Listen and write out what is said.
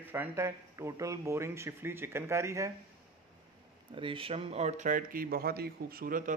Front है, total boring Schiffli chikankari है, रेशम और थ्रेड की बहुत ही खूबसूरत और।